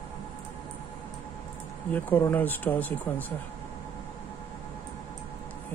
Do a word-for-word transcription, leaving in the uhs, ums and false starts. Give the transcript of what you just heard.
ये coronal star sequence है।